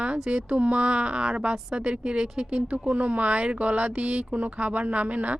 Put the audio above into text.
যেহেতু মা আর বাচ্চাদেরকে রেখে কিন্তু কোনো মায়ের গলা দিয়েই কোনো খাবার নামে না।